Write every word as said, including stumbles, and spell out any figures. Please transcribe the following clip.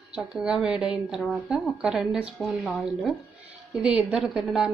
చక్కగా వేడైన తర్వాత ఒక రెండు స్పూన్ల ఆయిల్. ఇది ఇద్దరు తినడానికి.